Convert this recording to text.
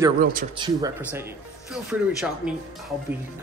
A realtor to represent you. Feel free to reach out to me. I'll be